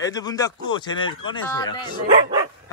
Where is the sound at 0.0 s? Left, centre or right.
Centre.